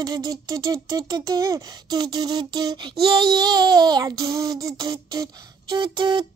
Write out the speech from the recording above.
Yeah, yeah.